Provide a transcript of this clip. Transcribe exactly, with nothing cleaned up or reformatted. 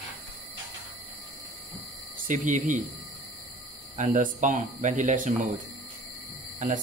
C P A P and the spawn ventilation mode and.